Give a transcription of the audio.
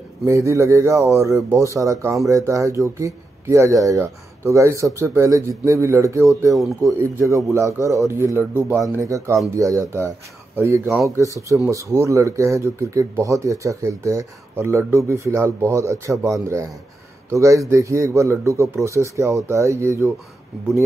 मेहंदी लगेगा और बहुत सारा काम रहता है जो कि किया जाएगा। तो गाइस सबसे पहले जितने भी लड़के होते हैं उनको एक जगह बुलाकर और ये लड्डू बांधने का काम दिया जाता है। और ये गांव के सबसे मशहूर लड़के हैं जो क्रिकेट बहुत ही अच्छा खेलते हैं और लड्डू भी फिलहाल बहुत अच्छा बांध रहे हैं। तो गाइस देखिए एक बार लड्डू का प्रोसेस क्या होता है। ये जो बुनिया।